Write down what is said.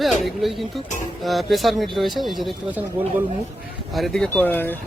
আর এগুলোই কিন্তু pressure meet রয়েছে। এই যে দেখতে পাচ্ছেন গোল গোল মুখ, আর এদিকে।